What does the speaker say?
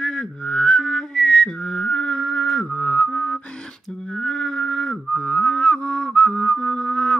(no speech)